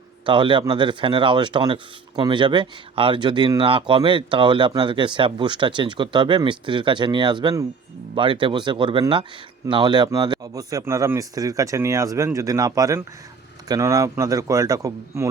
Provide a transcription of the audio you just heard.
তাহলে আপনাদের ফ্যানের আওয়াজটা অনেক কমে যাবে। আর যদি না কমে তাহলে আপনাদেরকে স্যাপ বুশটা চেঞ্জ করতে হবে। মিস্ত্রির কাছে নিয়ে আসবেন, বাড়িতে বসে করবেন না, না হলে আপনাদের অবশ্যই আপনারা মিস্ত্রির কাছে নিয়ে আসবেন যদি না পারেন, কেননা আপনাদের কয়েলটা খুব।